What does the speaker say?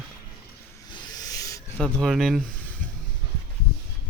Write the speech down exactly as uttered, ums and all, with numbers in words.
তা ধরে নিন।